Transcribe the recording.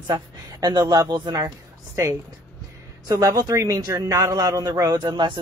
Stuff and the levels in our state. So level 3 means you're not allowed on the roads unless